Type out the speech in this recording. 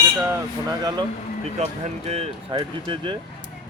যেটা শোনা গেল, পিক আপ ভ্যানকে সাইড দিতে যে।